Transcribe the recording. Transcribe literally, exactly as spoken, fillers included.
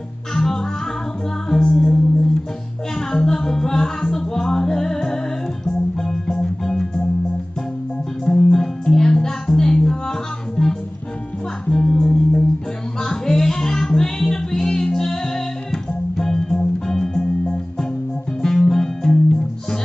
I go out by myself and I look across the water, and I think of all the things what you're doing. In my head I paint a picture.